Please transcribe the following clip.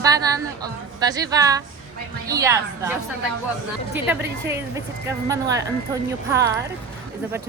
Banan, warzywa i jazda. Ja już jestem tak głodna. Dzień dobry, dzisiaj jest wycieczka w Manuel Antonio Park. Zobaczymy.